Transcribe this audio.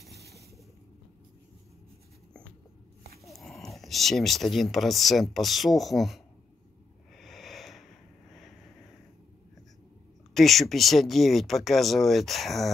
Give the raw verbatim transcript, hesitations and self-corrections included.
семьдесят один процент по соху. тысяча пятьдесят девять показывает.